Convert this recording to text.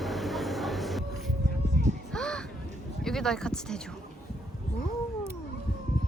여기다 같이 대줘. 오.